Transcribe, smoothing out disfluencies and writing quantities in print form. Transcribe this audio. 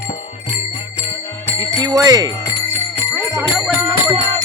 किती वय आहे? 80, 90, 90.